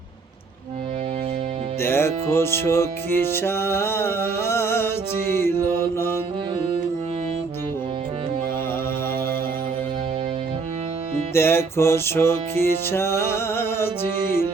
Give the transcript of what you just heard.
দেখো সখী সাজিল নন্দ কুমার, দেখো সখী সাজিল।